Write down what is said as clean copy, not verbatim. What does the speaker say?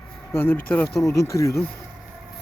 Ben de bir taraftan odun kırıyordum.